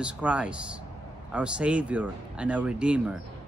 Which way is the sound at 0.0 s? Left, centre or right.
Centre.